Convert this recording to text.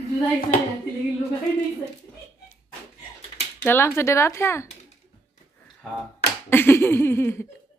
जुदाई सह जाती लेकिन लुगाई नहीं सकती। लाला हमसे डरा था? हाँ।